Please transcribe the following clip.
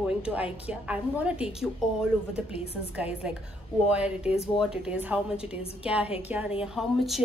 Going to IKEA. I'm gonna take you all over the places, guys, like where it is, what it is, how much it is, kya hai, kya nahi, how much.